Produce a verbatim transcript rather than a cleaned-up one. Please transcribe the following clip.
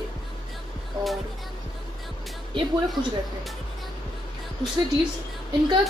और ये पूरे खुश रहते हैं। दूसरी चीज़, इनका।